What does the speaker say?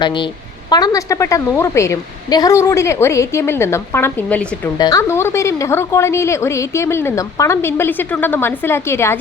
തുടങ്ങി. പണം നഷ്ടപ്പെട്ട 100 പേരും നെഹ്റു റോഡിലെ ഒരു ATMൽ നിന്നും പണം പിൻവലിച്ചിട്ടുണ്ട്. ആ 100 പേരും നെഹ്റു കോളനിയിലെ ഒരു ATMൽ നിന്നും പണം പിൻവലിച്ചിട്ടുണ്ടെന്ന് മനസ്സിലാക്കിയ.